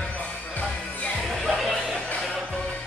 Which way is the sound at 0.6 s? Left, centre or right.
Left.